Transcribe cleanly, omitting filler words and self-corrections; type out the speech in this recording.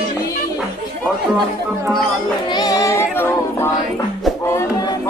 বসন্তকালে তোমায়।